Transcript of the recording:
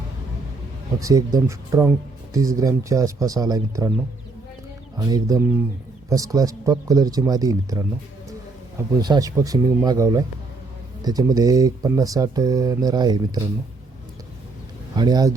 पक्षी एकदम स्ट्रॉंग 30 ग्रॅमच्या आसपास आला आहे मित्रांनो आणि एकदम first class top कलरची मादी आहे मित्रांनो. आपण 600 पक्षी मी मागवला आहे, त्याच्यामध्ये एक 50-60 नर आहे मित्रांनो. आणि आज.